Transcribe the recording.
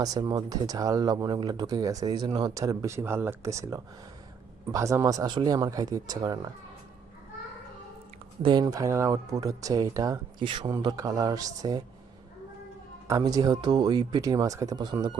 মাছের মধ্যে ঝাল লবণ এগুলো ঢুকে গেছে, এই জন্য হচ্ছে আর বেশি ভালো লাগতেছিল। ভাজা মাছ আসলেই আমার খাইতে ইচ্ছা করে না। দেন ফাইনাল আউটপুট হচ্ছে এটা, কি সুন্দর কালার আসছে। আমি যেহেতু ওই পেটির মাছ খাইতে পছন্দ করি।